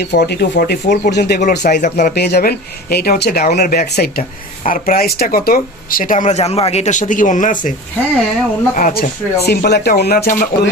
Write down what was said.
42, 44 পর্যন্ত এগুলোর সাইজ আপনারা পেয়ে যাবেন। এইটা হচ্ছে গাউনের ব্যাক সাইডটা। আর প্রাইসটা কত সেটা আমরা জানবো আগে। এটার সাথে কি ওড়না আছে? হ্যাঁ, ওড়না তো। আচ্ছা, অবশ্যই, অবশ্যই। সিম্পল একটা ওড়না আছে। আমরা।